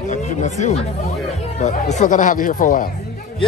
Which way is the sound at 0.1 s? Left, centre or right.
Left.